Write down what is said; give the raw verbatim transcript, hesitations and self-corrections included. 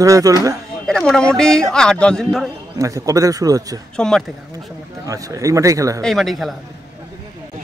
ধরে চলবে? এটা মোটামুটি আট দশ দিন ধরে। আচ্ছা, কবে থেকে শুরু হচ্ছে? সোমবার থেকে, আগামী সোমবার থেকে। আচ্ছা, এই মাঠেই খেলা হবে? এই মাঠেই খেলা হবে।